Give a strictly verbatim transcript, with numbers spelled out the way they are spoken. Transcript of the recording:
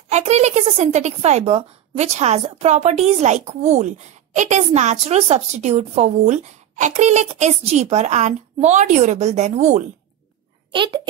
Acrylic is a synthetic fiber which has properties like wool. It is natural substitute for wool. Acrylic is cheaper and more durable than wool. It